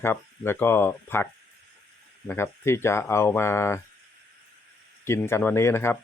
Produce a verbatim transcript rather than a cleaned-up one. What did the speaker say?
ครับ แล้วก็ผัก นะครับที่จะเอามา กินกันวันนี้นะครับ